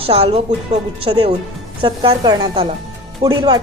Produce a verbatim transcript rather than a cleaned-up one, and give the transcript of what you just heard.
शाल व पुष्पगुच्छ देऊन सत्कार करण्यात आला. पुढील वाट.